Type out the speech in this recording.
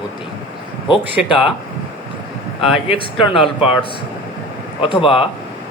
হোক সেটা external parts অথবা।